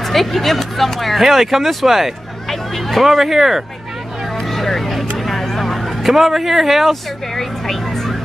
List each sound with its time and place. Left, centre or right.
0.0 s speech: centre
4.6 s vehicle: centre
5.2 s a sound: centre
6.1 s speech: centre
7.3 s speech: centre